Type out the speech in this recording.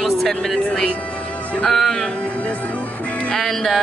Almost 10 minutes late. And